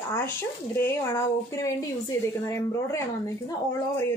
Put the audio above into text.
ആഷും ഗ്രേയും ആണ് ആ വർക്കിന് വേണ്ടി യൂസ് ചെയ്തേക്കുന്നത്. എംബ്രോയ്ഡറി ആണ് വന്നിരിക്കുന്നത്. ഓൾ ഓവർ ഈ.